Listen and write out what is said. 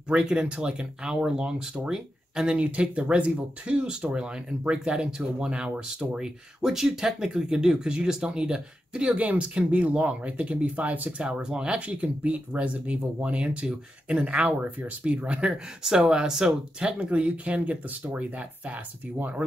break it into like an hour-long story, and then you take the Resident Evil 2 storyline and break that into a 1-hour story, which you technically can do because you just don't need to. Video games can be long, right? They can be 5-6 hours long. Actually, you can beat Resident Evil 1 and 2 in an hour if you're a speedrunner. So technically, you can get the story that fast if you want. Or